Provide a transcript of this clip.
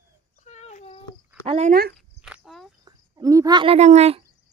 อะไรนะ มีพระแล้วดังไง